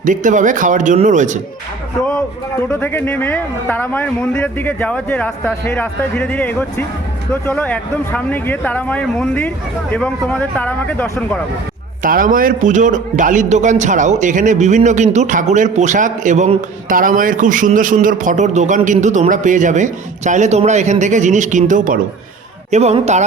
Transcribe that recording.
দেখতে পাবে খাওয়ার জন্য রয়েছে। তো টোটো থেকে নেমে তারা মায়ের মন্দিরের দিকে যাওয়ার যে রাস্তা, সেই রাস্তায় ধীরে ধীরে এগোচ্ছি। তো চলো একদম সামনে গিয়ে তারা মায়ের মন্দির এবং তোমাদের তারা মাকে দর্শন করাবো। তারা মায়ের পুজোর ডালির দোকান ছাড়াও এখানে বিভিন্ন কিন্তু ঠাকুরের পোশাক এবং তারা মায়ের খুব সুন্দর সুন্দর ফটোর দোকান কিন্তু তোমরা পেয়ে যাবে। চাইলে তোমরা এখান থেকে জিনিস কিনতেও পারো। এবং তারা